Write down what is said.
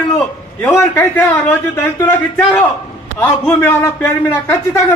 ఎవరికైతే ఆ రోజు దళితులకు ఇచ్చారో ఆ భూమి వాళ్ళ పేరు మీద ఖచ్చితంగా.